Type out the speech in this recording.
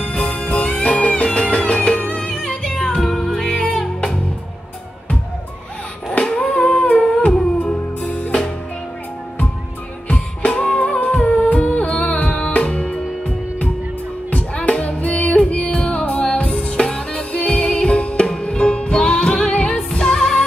Trying to be with you, I was trying to be by your side.